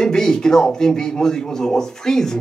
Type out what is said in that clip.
Dem Weg, genau, auf dem Weg muss ich unsere Ostfriesen.